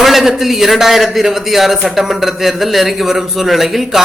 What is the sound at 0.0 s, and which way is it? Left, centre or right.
A man's voice, centre.